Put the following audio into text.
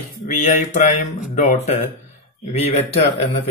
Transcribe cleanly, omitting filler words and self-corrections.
Vi prime dot V vector എന്ന്.